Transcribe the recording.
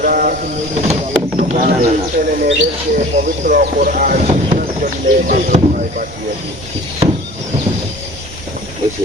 না না না না। ছেলে মেয়েদেরকে পবিত্র কোরআন শিক্ষার জন্য মাদ্রাসায় পাঠিয়ে দিই। হয়েছে।